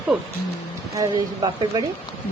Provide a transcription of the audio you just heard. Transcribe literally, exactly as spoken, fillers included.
আর এই বাপের বাড়ি?